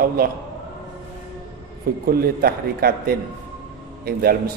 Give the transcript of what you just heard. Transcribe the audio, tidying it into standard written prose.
Allah fi kulli tahrikatin ing dalem.